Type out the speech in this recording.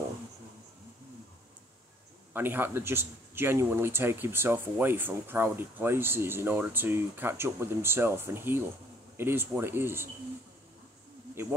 And he had to just genuinely take himself away from crowded places in order to catch up with himself and heal. It is what it is. It